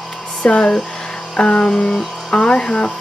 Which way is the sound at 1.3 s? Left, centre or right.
Centre.